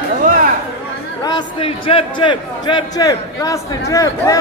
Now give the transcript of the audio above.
Красный джеб, джеб, джеб, джеб, красный джеб.